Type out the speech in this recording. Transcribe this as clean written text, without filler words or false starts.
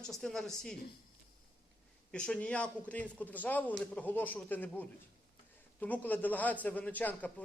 Частина Росії. І що ніяку українську державу вони проголошувати не будуть. Тому, коли делегація Винниченка